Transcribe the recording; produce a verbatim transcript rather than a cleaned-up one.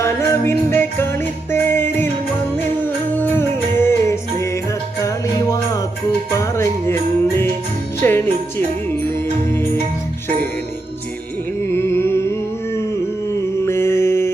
കനവിന്റെ കളിത്തേരിൽ വന്നില്ലേ, സ്നേഹക്കളിവാക്കു പറഞ്ഞെന്നെ ക്ഷണിച്ചില്ലേ, ക്ഷണിച്ചില്ലേ.